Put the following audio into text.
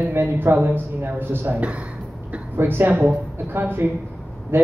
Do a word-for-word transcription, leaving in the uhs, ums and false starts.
Many problems in our society. For example, a country.